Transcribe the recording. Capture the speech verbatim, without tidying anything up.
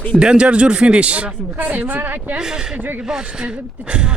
Danger zone finish. Qarang, man akam mana shu joyga borishganda bitta.